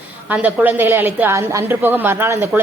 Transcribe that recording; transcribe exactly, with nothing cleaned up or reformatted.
அந்த குழந்தைகளை அழைத்து அன் அன்று போக மறுநாள் அந்த குழந்தை.